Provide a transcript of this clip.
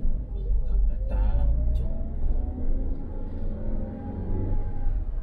Kagak tahu, Cok.